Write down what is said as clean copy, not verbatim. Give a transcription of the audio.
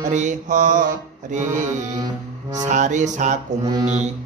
রে হ রে, সা রে সা কোমল নি।